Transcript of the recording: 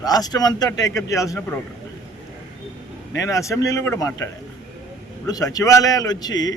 రాష్ట్రం అంతా టేకప్ చేయాల్సిన ప్రోగ్రాం. నేను అసెంబ్లీలో కూడా మాట్లాడాను. ఇప్పుడు సచివాలయాలు వచ్చి